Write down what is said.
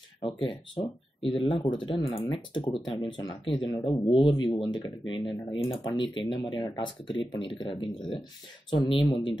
Okay, so இதெல்லாம் கொடுத்துட்டு நான் நெக்ஸ்ட் கொடுத்தேன் அப்படின்னு சொன்னாக்க இது என்னோட ஓவர் வியூ வந்து கிடைக்கும். என்ன பண்ணியிருக்கேன், என்ன மாதிரியான டாஸ்க்கு க்ரியேட் பண்ணியிருக்கிறேன் அப்படிங்கிறது. ஸோ நேம் வந்து.